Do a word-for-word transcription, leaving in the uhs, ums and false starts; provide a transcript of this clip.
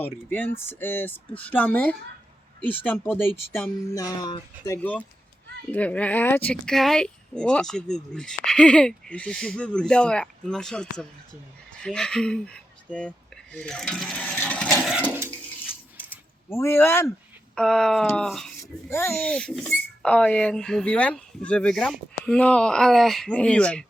Więc y, spuszczamy. Idź tam, podejdź tam na tego. Dobra, czekaj. Jeszcze się wywróć. Jeszcze się wywróć. Dobra. To, to na shortca wrzucimy. Trzy, cztery. Mówiłem! O, o jeden. Mówiłem, że wygram? No, ale Mówiłem.